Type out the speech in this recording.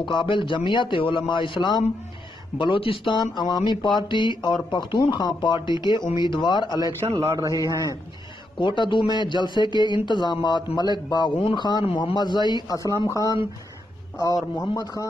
मुकाबिल जमीयत उलमा इस्लाम, बलोचिस्तान अवामी party और Pakhtunkhwa party के उम्मीदवार इलेक्शन लड़ रहे हैं। कोट अद्दू में जलसे के इंतजामात मलिक बागून खान, मोहम्मद ज़ई, असलम खान और मोहम्मद खान।